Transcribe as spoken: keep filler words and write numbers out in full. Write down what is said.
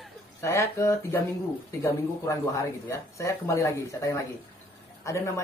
Saya ke tiga minggu, tiga minggu kurang dua hari gitu ya. Saya kembali lagi, saya tanya lagi. Ada nama.